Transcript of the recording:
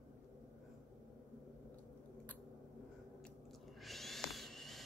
(no speech)